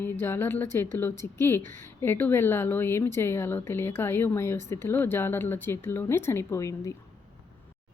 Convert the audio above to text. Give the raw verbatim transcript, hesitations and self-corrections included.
జాలర్ల చేతిలో చిక్కి ఎటు వెళ్ళాలో ఏమి చేయాలో తెలియక అయోమయ స్థితిలో జాలర్ల చేతిలోనే చనిపోయింది.